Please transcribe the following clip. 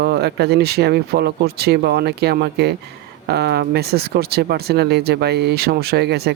একটা জিনিসই আমি ফলো করছি বা অনেকে আমাকে মেসেজ করছে পার্সোনালি যে ভাই এই সমস্যা হয়ে গেছে।